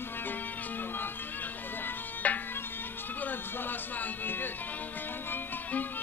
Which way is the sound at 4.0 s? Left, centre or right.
Left.